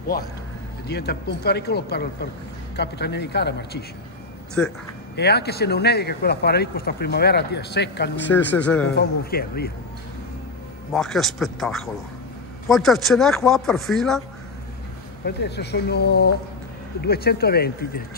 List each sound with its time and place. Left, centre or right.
0.0 s a man's voice: left
4.6 s speech: centre
5.1 s a man's voice: left
8.3 s speech: centre
8.9 s a man's voice: left
10.9 s speech: centre
15.2 s a man's voice: left